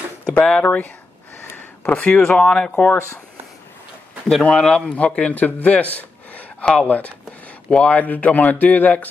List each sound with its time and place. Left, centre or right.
0.5 s speech: left
1.4 s a sound: left
2.3 s speech: centre
2.9 s speech: left
4.4 s a man's voice: centre
7.7 s speech: left